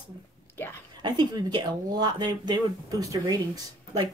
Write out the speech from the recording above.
Yeah. I think we would get a lot. They would boost their ratings. Like,